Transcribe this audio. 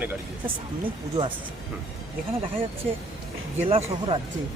গাড়ি। স্যার, সামনেই পুজো আসছে, এখানে দেখা যাচ্ছে জেলা সহ রাজ্যে।